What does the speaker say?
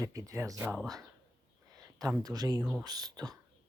Підв'язала. Там дуже і густо.